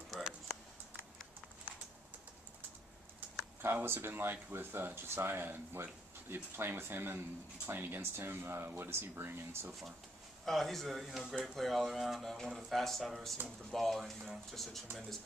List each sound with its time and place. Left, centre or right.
3.6 s speech: right
9.7 s speech: centre